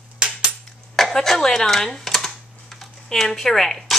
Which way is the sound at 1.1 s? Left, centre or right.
Centre.